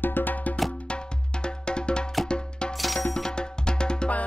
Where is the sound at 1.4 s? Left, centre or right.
Left.